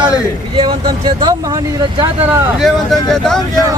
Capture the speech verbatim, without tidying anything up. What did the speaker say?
విజయవంతం చేద్దాం మహనీయుల జాతర. విజయవంతం చేద్దాం.